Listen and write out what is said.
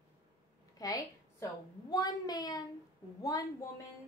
Okay, so one man, one woman.